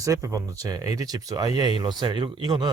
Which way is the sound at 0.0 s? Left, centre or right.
Right.